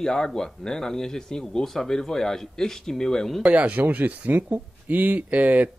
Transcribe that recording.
Água, né, na linha G5, Gol Saveiro Voyage. Este meu é um Voyajão G5 e